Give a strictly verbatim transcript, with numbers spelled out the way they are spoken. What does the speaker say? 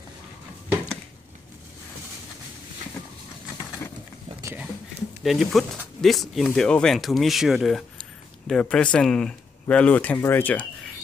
Okay. Then you put this in the oven to measure the, the present value temperature.